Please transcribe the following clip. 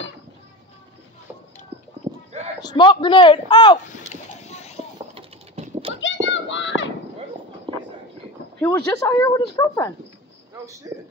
Smoke grenade out! Look at that one! Where the fuck is that kid? He was just out here with his girlfriend. No shit.